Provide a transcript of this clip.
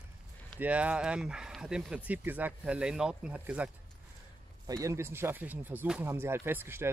Der hat im Prinzip gesagt, Herr Layne Norton hat gesagt, bei ihren wissenschaftlichen Versuchen haben sie halt festgestellt,